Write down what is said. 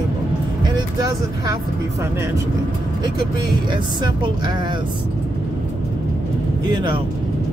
And it doesn't have to be financially. It could be as simple as, you know,